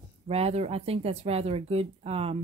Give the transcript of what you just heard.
Rather, I think that's rather a good